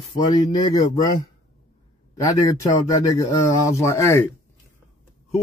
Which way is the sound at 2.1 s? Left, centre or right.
Centre.